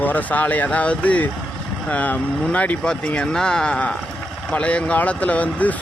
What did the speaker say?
போகிற சாலை, அதாவது முன்னாடி பார்த்திங்கன்னா பழையங்காலத்தில் வந்து.